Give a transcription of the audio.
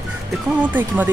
で、熊本駅まで。